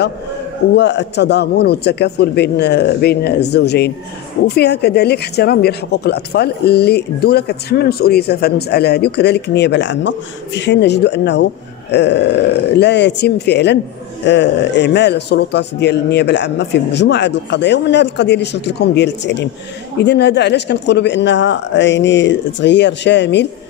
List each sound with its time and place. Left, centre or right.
0.7 s speech: left